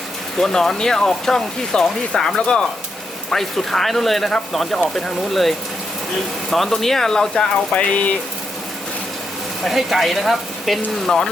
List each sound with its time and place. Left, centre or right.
0.3 s speech: centre
7.7 s speech: left
9.6 s speech: centre